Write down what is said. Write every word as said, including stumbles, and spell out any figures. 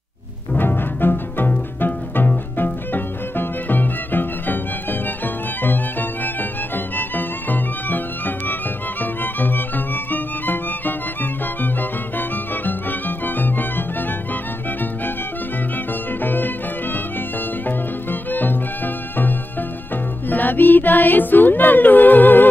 La vida es una luz.